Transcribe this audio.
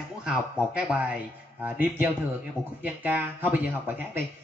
Muốn học một cái bài đêm giao thừa nghe một khúc dân ca. Thôi bây giờ học bài khác đi.